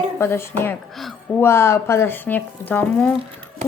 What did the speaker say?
Pada śnieg. Wow, pada śnieg w domu.